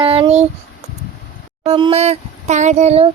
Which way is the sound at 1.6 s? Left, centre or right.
Right.